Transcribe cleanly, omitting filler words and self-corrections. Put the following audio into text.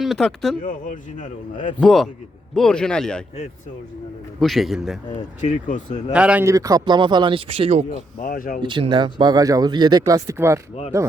Mi taktın? Yok, orijinal onlar. Hepsi Bu. olduğu gibi. Bu orijinal yay. Hepsi orijinal öyle. Bu şekilde. Evet. Kirikosu. Herhangi bir kaplama falan hiçbir şey yok. Yok. Bagaj havuzu var İçinde bagaj havuzu, yedek lastik var. Var. Değil mi?